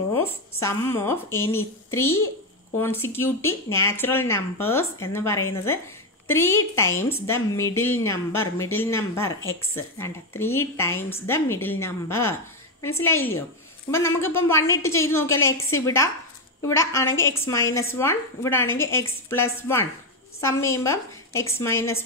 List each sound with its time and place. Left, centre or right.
0.1 s speech: centre
2.0 s a child's voice: left
2.8 s speech: centre